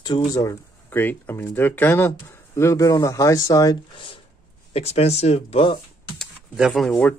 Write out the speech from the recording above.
Tools are great. I mean, they're kind of a little bit on the high side, expensive, but definitely worth.